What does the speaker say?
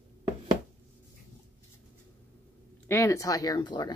And it's hot here in Florida.